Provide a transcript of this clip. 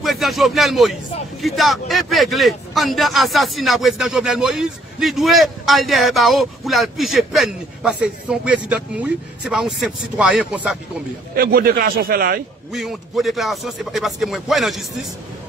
Président Jovenel Moïse, qui t'a épinglé en assassinat président Jovenel Moïse, il doit aller derrière barreau pour la piger peine. Parce que son président mouri, c'est pas un simple citoyen comme ça qui tombe. Et gros déclaration fait là, oui? Oui, une grosse déclaration, c'est parce que moi, crois dans la justice.